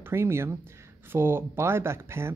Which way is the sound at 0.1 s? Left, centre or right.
Right.